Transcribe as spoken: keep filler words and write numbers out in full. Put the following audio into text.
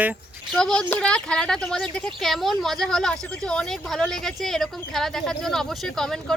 তো বন্ধুরা, খেলাটা তোমাদের দেখে কেমন মজা হলো? আশা করছি অনেক ভালো লেগেছে। এরকম খেলা দেখার জন্য অবশ্যই কমেন্ট করো।